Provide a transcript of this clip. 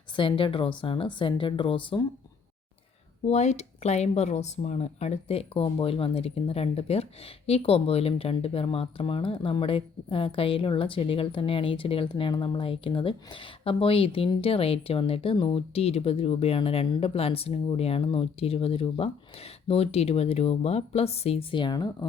Scented റോസാണ്. Scented റോസും white climber റോസുമാണ് അടുത്ത കോംബോയിൽ വന്നിരിക്കുന്ന രണ്ട് പേർ. ഈ കോംബോയിലും രണ്ട് പേർ മാത്രമാണ്. നമ്മുടെ കയ്യിലുള്ള ചെടികൾ തന്നെയാണ്, ഈ ചെടികൾ തന്നെയാണ് നമ്മൾ അയക്കുന്നത്. അപ്പോൾ ഇതിന്റെ റേറ്റ് വന്നിട്ട് 120 രൂപയാണ്. രണ്ട് പ്ലാന്റ്സിനും കൂടിയാണ് 120 രൂപ. 120 രൂപ പ്ലസ് CC ആണ്.